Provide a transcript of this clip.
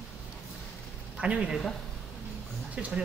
반영이 될까? 사실 전혀.